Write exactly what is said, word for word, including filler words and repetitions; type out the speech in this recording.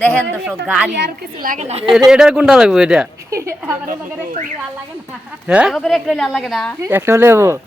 দেখেন দর্শক গাড়ি। আর কিছু লাগে না। এটা- এটার কোনটা লাগবে এটা? হ্যাঁ, আমাকে একটা লাগে না। একটা হলে হবো।